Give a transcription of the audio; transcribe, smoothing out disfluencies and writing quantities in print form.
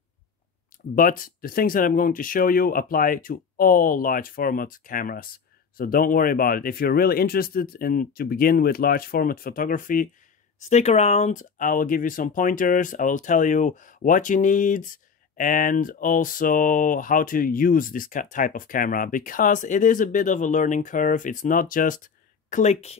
But the things that I'm going to show you apply to all large format cameras. So don't worry about it. If you're really interested in to begin with large format photography, stick around. I will give you some pointers. I will tell you what you need and also how to use this type of camera, because it is a bit of a learning curve. It's not just click.